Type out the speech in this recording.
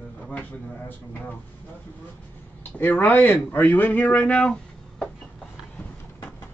I'm actually going to ask him now. Hey, Ryan, are you in here right now?